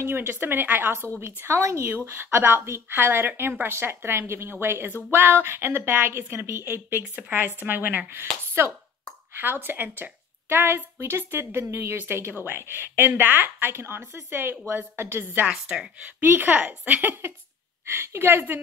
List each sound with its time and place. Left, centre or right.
0.0 s a woman's voice: right
2.0 s a woman's voice: right
8.1 s a woman's voice: right
15.4 s speech: centre
16.2 s a woman's voice: right
17.9 s a woman's voice: right